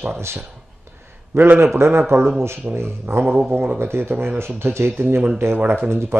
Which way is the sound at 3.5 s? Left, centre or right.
Right.